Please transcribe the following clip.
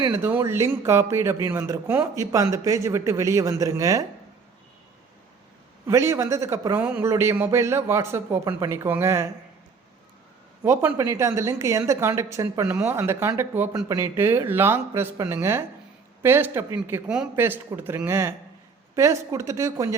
Link காப்பீடு அப்படின்னு வந்திருக்கும். இப்போ அந்த பேஜை விட்டு வெளியே வந்துருங்க. வெளியே வந்ததுக்கப்புறம் உங்களுடைய மொபைலில் வாட்ஸ்அப் ஓப்பன் பண்ணிக்கோங்க. ஓப்பன் பண்ணிவிட்டு அந்த லிங்க் எந்த காண்டாக்ட் சென்ட் பண்ணுமோ அந்த காண்டாக்ட் ஓப்பன் பண்ணிவிட்டு லாங் ப்ரெஸ் பண்ணுங்கள். பேஸ்ட் அப்படின்னு கேட்கும், பேஸ்ட் கொடுத்துருங்க. பேஸ்ட் கொடுத்துட்டு கொஞ்சம்